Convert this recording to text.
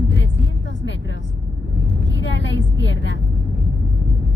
300 metros. Gira a la izquierda.